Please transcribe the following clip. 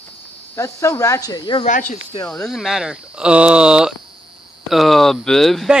That's so ratchet. You're ratchet still. It doesn't matter. Babe.